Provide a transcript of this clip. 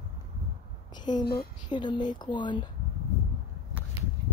Came up here to make one.